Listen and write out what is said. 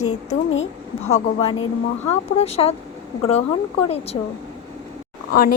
যে তুমি ভগবানের মহাপ্রসাদ গ্রহণ করেছ। অনেক।